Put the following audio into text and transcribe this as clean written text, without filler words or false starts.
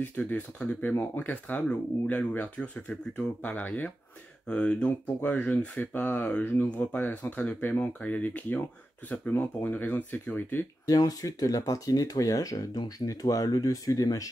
Existe des centrales de paiement encastrables où là l'ouverture se fait plutôt par l'arrière. Donc pourquoi je n'ouvre pas la centrale de paiement quand il y a des clients? Tout simplement pour une raison de sécurité. Il y a ensuite la partie nettoyage, donc je nettoie le dessus des machines.